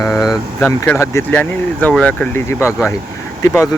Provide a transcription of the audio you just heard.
जामखेड हद्दीतली आणि जवळकडली जी बाजू आहे ती बाजू.